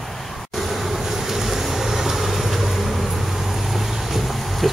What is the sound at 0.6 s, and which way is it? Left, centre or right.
Vehicle, centre.